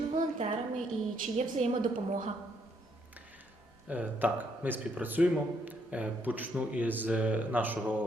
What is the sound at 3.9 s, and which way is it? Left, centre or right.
A man's voice, right.